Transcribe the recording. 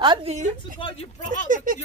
Abby. To God, you brought out the.